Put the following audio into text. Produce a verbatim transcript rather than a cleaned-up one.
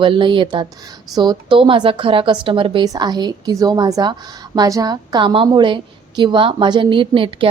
लेवलनं येतात. सो तो माझा खरा कस्टमर बेस आहे की जो माझा माझ्या कामामुळे किंवा माझ्या नीटनेटक्या.